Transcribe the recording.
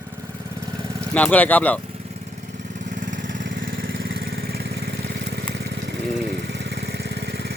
น้ำก็อะไรกลับแล้ว